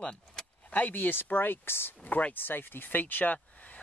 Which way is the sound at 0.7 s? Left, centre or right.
Left.